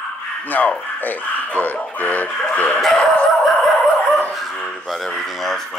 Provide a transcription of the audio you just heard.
No. Hey, good, good, good. She's worried about everything else.